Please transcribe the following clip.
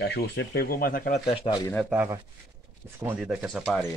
Cachorro sempre pegou mais naquela testa ali, né? Tava escondida aqui essa parede.